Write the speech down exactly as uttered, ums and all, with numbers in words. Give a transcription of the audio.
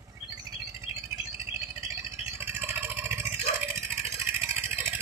(no speech)